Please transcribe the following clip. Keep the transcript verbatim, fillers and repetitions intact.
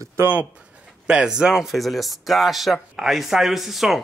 Então, pezão, fez ali as caixas. Aí saiu esse som.